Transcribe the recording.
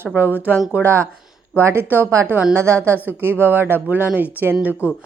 ప్రభుత్వం కూడా వాటితో పాటు అన్నదాత సుఖీభవ డబ్బులను ఇచ్చేందుకు.